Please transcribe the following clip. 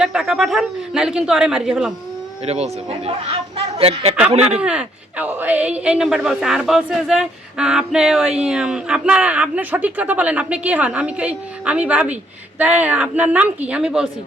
টাকা পাঠান, নাহলে কিন্তু আরে মারিয়ে ফেলাম। এটা বলছে ফোন দিয়ে একটা ফোনেই। হ্যাঁ, এই নাম্বার বলছে। আর বলছে যে আপনি ওই আপনি সঠিক কথা বলেন, আপনি কে হন? আমি ভাবি। তাই আপনার নাম কি? আমি বলছি।